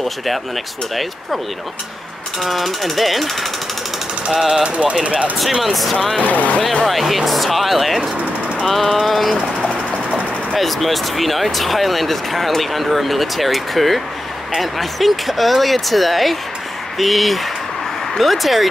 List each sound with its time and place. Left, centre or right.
2.4 s speech: centre
4.3 s speech: centre
4.6 s speech: right
5.6 s speech: centre
6.2 s speech: left
6.9 s speech: centre
10.5 s speech: centre